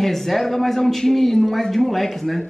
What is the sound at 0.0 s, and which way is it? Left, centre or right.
Speech, centre.